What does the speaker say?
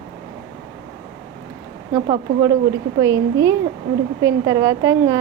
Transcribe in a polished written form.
ఇంకా పప్పు కూడా ఉడికిపోయింది. ఉడికిపోయిన తర్వాత ఇంకా.